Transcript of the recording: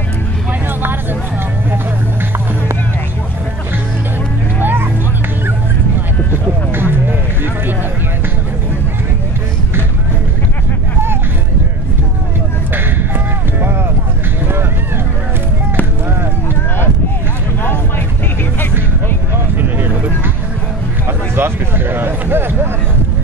Well, I know a lot of them, so. Is Oscar here, huh?